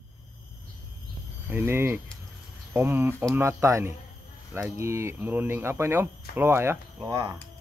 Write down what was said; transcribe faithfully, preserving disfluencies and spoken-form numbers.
Ini Om Om Nata ini lagi merunding apa ini Om? Loa ya? Loa.